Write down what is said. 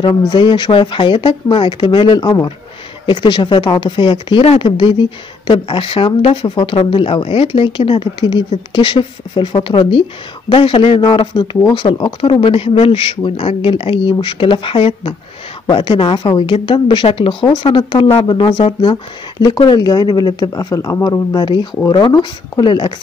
رمزية شوية في حياتك مع اكتمال القمر. اكتشافات عاطفية كتير هتبتدي تبقى خامدة في فترة من الأوقات، لكن هتبتدي تتكشف في الفترة دي، وده هيخلينا نعرف نتواصل أكتر وما نهملش ونأجل أي مشكلة في حياتنا. وقتنا عفوي جدا، بشكل خاص هنطلع بنظرنا لكل الجوانب اللي بتبقى في القمر والمريخ أورانوس، كل الأجسام.